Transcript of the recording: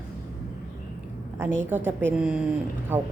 อันนี้ก็จะเป็นเขา